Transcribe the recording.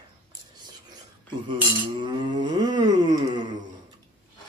อื้อหือ